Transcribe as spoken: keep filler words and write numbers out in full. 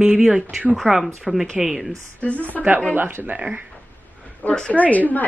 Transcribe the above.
Maybe like two crumbs from the Cane's Does this look okay? that were left in there. Or looks great.